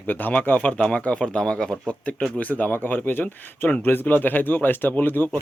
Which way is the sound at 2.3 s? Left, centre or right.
Left.